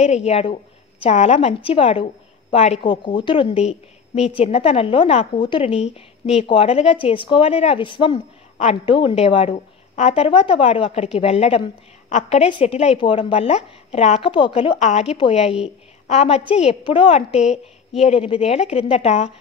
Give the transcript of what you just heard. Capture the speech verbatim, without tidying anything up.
అయ్యాడు. చాలా మంచివాడు. వాడికో కూతురుంది. మీ చిన్నతనంలో నా కూతురిని నీ కోడలుగా చేసుకోవాలిరా విశ్వం అంటూ ఉండేవాడు. ఆ తర్వాత వాడు అక్కడికి వెళ్ళడం, అక్కడే సెటిల్ అయిపోవడం వల్ల రాకపోకలు ఆగిపోయాయి. ఆ మధ్య ఎప్పుడో అంటే ఏడెనిమిదేళ్ల క్రిందట.